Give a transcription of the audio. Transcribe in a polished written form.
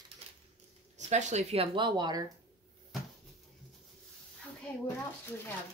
Especially if you have well water. Okay, what else do we have?